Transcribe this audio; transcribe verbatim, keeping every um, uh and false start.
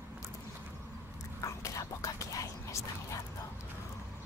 Aunque la poca que hay me está mirando.